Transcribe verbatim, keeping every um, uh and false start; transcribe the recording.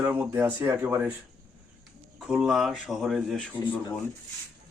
মধ্যে আছি, একেবারে খুলনা শহরে যে সুন্দরবন।